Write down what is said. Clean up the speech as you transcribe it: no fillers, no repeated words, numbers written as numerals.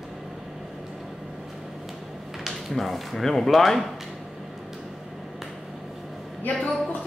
Nou, ik ben helemaal blij. Je hebt er ook korting.